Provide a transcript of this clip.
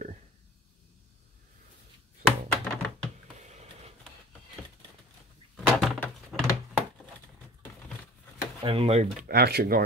So. And we're actually going